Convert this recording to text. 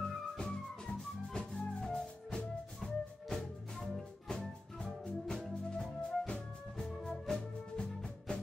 (no speech)